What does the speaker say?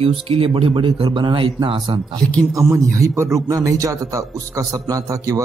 कि उसके लिए बड़े बड़े घर बनाना इतना आसान था। लेकिन अमन यहीं पर रुकना नहीं चाहता था। उसका सपना था कि वह